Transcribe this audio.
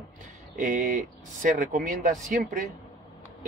Se recomienda siempre.